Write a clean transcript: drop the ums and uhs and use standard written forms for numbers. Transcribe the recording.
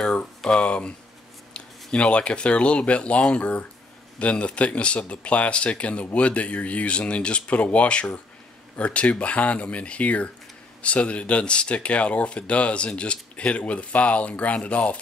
You know, like if they're a little bit longer than the thickness of the plastic and the wood that you're using, then just put a washer or two behind them in here so that it doesn't stick out, or if it does, then just hit it with a file and grind it off.